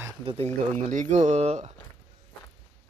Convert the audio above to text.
Dating doon maligo.